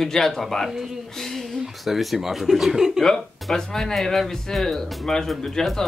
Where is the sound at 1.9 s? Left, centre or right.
Centre.